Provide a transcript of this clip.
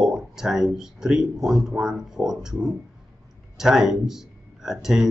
Times 3.142 times 10.